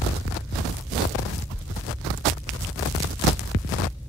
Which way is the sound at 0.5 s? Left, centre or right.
Right.